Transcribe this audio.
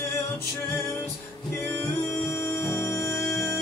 Choose you.